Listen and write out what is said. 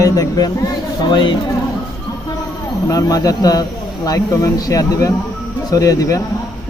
দেখবেন, সবাই ওনার মাজারটা like, comment, share দিবেন, ছড়িয়ে দিবেন।